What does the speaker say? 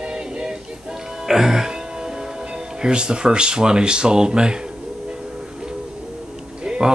Here's the first one he sold me. Well,